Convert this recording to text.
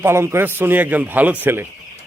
পালন করে। সোনি একজন ভালো ছেলে।